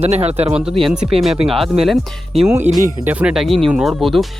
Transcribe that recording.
ಅದನ್ನೇ ಹೇಳ್ತಾ ಇರುವಂಥದ್ದು. NCPI mapping ಆದಮೇಲೆ ನೀವು ಇಲ್ಲಿ ಡೆಫಿನೆಟ್ ಆಗಿ ನೀವು ನೋಡ್ಬೋದು.